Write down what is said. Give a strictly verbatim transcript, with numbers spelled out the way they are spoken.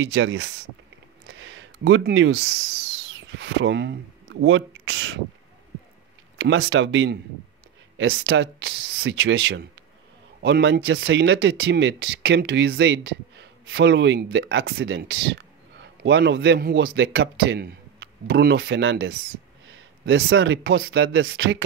Injuries. Good news from what must have been a start situation. On Manchester United teammate came to his aid following the accident. One of them, who was the captain, Bruno Fernandes. The Sun reports that the striker.